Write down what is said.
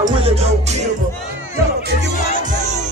I really don't give a. If you wanna.